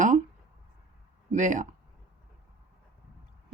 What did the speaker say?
Veya.